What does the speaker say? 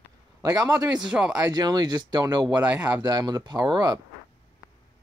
Like, I'm not doing this to show off. I generally just don't know what I have that I'm going to power up.